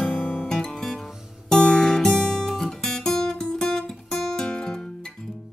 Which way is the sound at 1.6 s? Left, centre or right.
Centre.